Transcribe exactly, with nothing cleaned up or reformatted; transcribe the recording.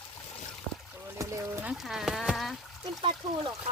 โตเร็วๆนะคะ เป็นปลาทูเหรอคะ